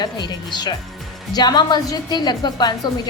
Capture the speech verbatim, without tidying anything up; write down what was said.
થઈ રહી છે. જામા મસ્જિદથી લગભગ પાંચસો મીટર.